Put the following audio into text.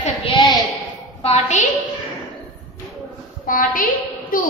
Yes. 40, 42.